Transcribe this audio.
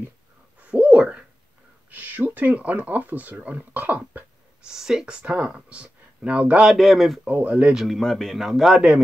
For shooting an officer, a cop, 6 times. Now, goddamn if, oh, allegedly, my bad. Now, goddamn.